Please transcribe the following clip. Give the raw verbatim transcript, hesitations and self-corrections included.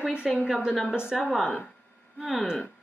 We think of the number seven. Hmm.